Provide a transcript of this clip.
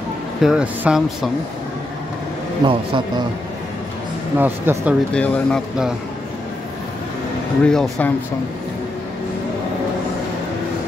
Here is Samsung. No, it's not the. No, it's just the retailer, not the real Samsung.